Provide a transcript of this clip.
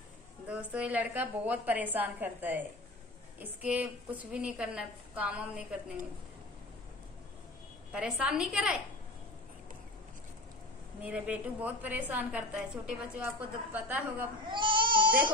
दोस्तों ये लड़का बहुत परेशान करता है, इसके कुछ भी नहीं करना, काम वाम नहीं करने मिलता, परेशान नहीं करे। मेरा बेटू बहुत परेशान करता है। छोटे बच्चों आपको तो पता होगा। देखो।